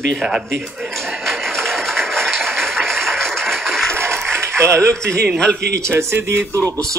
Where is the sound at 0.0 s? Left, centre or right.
Centre.